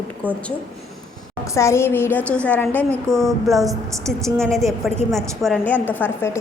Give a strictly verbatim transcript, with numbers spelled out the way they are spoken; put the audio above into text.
కుట్టుకోవచ్చు. ఒకసారి ఈ వీడియో చూసారంటే మీకు బ్లౌజ్ స్టిచ్చింగ్ అనేది ఎప్పటికీ మర్చిపోరండి, అంత పర్ఫెక్ట్.